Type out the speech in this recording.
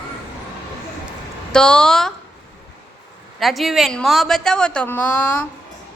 તો રાજવીબેન, મ બતાવો તો મ.